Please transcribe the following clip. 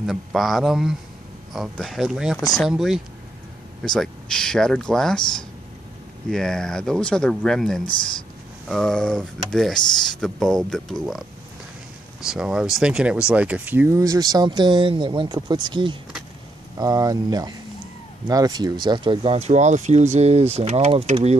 In the bottom of the headlamp assembly, there's like shattered glass. Yeah, those are the remnants of this, the bulb that blew up. So I was thinking it was like a fuse or something that went kaputski. No, not a fuse. After I'd gone through all the fuses and all of the